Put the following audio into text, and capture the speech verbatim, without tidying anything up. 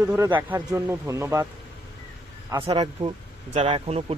ধরে দেখার জন্য ধন্যবাদ। আশা রাখবো যারা এখনো।